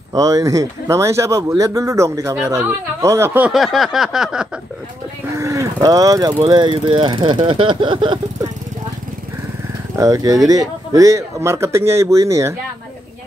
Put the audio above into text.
Oh, ini namanya siapa, Bu? Lihat dulu dong di kamera, Bu. Oh, nggak mau. Oh, nggak boleh gitu ya. Oke, jadi marketingnya ibu ini ya. Ya, marketingnya.